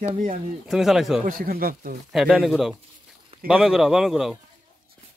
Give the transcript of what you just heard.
আমি তুমি চালাইছো? প্রশিক্ষণ প্রাপ্ত। হ্যাঁ, ডাইনে ঘুরাও, বামে ঘুরাও, বামে ঘুরাও।